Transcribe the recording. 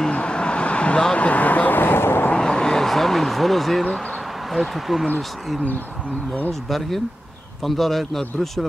Later gebeld heeft via gsm in Vollezele, uitgekomen is in Monsbergen, van daaruit naar Brussel.